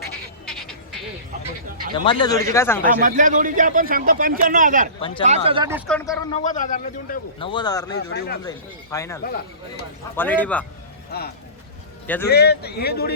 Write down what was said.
त्या मधल्या जोडीची काय सांगताय? मधल्या जोडीचे आपण सांगतो 95,000. 95,000. 5,000 डिस्काउंट करून 90,000ला देऊन टाकू. 90,000ला ही जोडी होऊन जाईल फायनल. क्वालिटी बा. त्या जोडी. हे जोडी.